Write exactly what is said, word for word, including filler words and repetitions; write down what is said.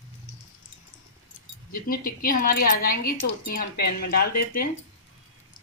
जितनी टिक्की हमारी आ जाएंगी तो उतनी हम पैन में डाल देते हैं।